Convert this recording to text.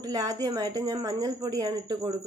ആദ്യമായിട്ട് ഞാൻ മഞ്ഞൾപ്പൊടിയാണ് ഇട്ട് കൊടുക്കുന്നത്.